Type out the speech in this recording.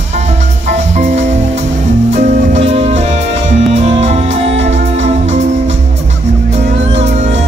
(no speech)